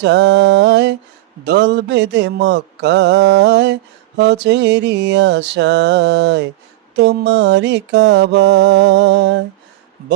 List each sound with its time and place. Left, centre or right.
0.0 s mantra: right